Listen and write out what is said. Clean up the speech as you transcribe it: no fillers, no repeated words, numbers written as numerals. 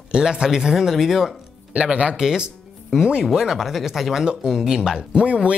La estabilización del vídeo, la verdad que es muy buena, parece que está llevando un gimbal. Muy